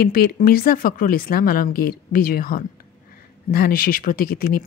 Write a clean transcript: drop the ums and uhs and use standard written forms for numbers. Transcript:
বিএনপির মির্জা ফখরুল ইসলাম আলমগীর বিজয়ী হন। ধানের শীষ প্রতীকে তিনি।